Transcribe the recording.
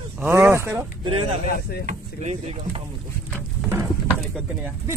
Ah. Diri na, sige, diri ka. Sa likod ka niya.